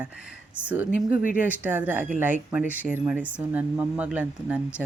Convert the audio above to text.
So ನಿಮಗೂ video ಇಷ್ಟ ಆದರೆ ಹಾಗೆ ಲೈಕ್ ಮಾಡಿ, ಶೇರ್ ಮಾಡಿ. ಸೊ ನನ್ನ ಮೊಮ್ಮಗಳಂತೂ ನನ್ನ.